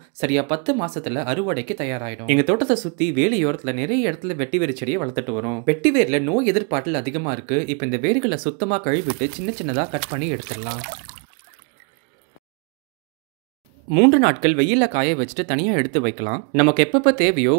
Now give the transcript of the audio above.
சரியா 10 மாசத்துல அறுவடைக்கு தயாராயிடும். எங்க தோட்டத்தை சுத்தி வேலியோரத்துல நிறைய இடத்துல வெட்டிவேர் செடியை வளர்த்துட்டு வரோம். வெட்டிவேர்ல நோய் எதிர்ப்பாற்றல் அதிகமா இருக்கு. இப்போ இந்த வேர்களை சுத்தமா கழுவிட்டு சின்ன சின்னதா கட் பண்ணி எடுத்துடலாம். 3 நாட்கள் வெயில்ல காய வச்சுட்டு தனியா எடுத்து வைக்கலாம். நமக்கு எப்பப்ப தேவையோ